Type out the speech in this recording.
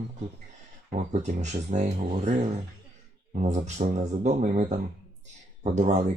Тут. От потім ми ще з нею говорили. Вона запросила нас додому, і ми там подарували.